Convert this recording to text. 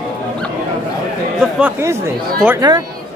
The fuck is this? Fortner?